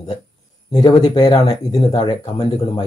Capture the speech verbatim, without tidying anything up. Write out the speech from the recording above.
നിരവധി പേരാണ് ഇതിനു താഴെ കമന്റുകളുമായി.